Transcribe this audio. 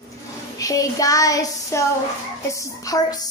Hey guys, so this is part